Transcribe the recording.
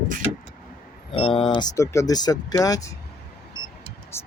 155.